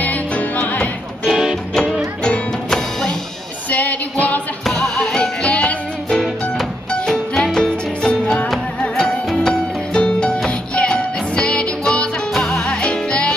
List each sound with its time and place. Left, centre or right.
0.0 s music: left
1.3 s music: centre
2.7 s music: centre
3.7 s music: left
4.6 s music: centre
5.5 s music: left
7.1 s music: centre
12.8 s music: left